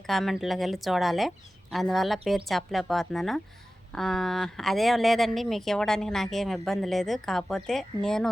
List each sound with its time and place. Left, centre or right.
0.1 s speech: centre